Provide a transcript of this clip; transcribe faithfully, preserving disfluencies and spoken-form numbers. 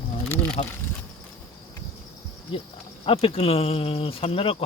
아, 이건 하, 이 앞에 거는 삼 미터고.